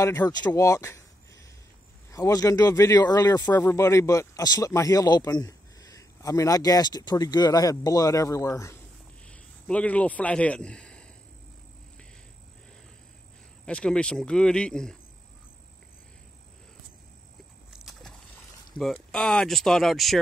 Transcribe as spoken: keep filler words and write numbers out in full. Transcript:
It hurts to walk. I was gonna do a video earlier for everybody, but I slipped my heel open. I mean, I gassed it pretty good. I had blood everywhere. Look at the little flathead. That's gonna be some good eating. But I just thought I'd share.